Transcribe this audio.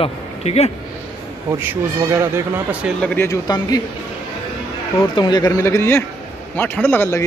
ठीक है। और शूज़ वगैरह देख लो, यहाँ पर सेल लग रही है जूतान की। और तो मुझे गर्मी लग रही है, वहाँ ठंड लग लगी।